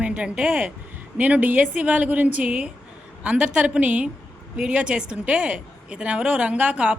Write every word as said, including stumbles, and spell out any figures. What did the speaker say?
ఏంటంటే, నేను డిఎస్సి వాళ్ళ గురించి అందరి తరపుని వీడియో చేస్తుంటే ఇతను ఎవరో రంగా కాపు.